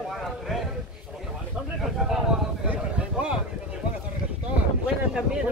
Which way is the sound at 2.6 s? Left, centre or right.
Right.